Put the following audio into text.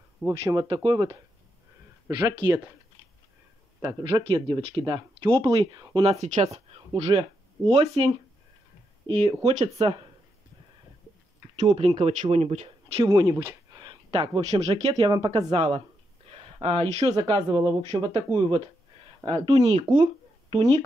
В общем, вот такой вот жакет. Так, жакет, девочки, да. Теплый. У нас сейчас уже осень. И хочется тепленького чего-нибудь. Чего-нибудь. Так, в общем, жакет я вам показала. Еще заказывала, в общем, вот такую вот тунику. Туника.